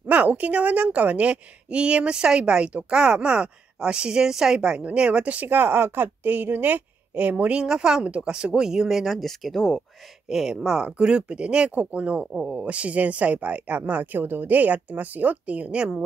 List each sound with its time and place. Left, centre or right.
0.0 s a woman's voice: right
7.6 s a woman's voice: centre
8.0 s a woman's voice: right; by 9.8 s centre
10.2 s speech: centre; by 14.2 s right
14.2 s a woman's voice: right; by 16.0 s centre